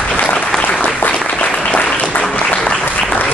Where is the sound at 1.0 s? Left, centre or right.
Left.